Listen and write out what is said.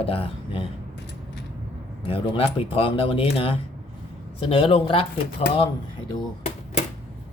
ดานะ แนวลงรักปิดทองนะวันนี้นะ เสนอลงรักปิดทองให้ดู